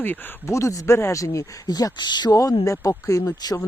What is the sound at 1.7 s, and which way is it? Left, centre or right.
Speech, left.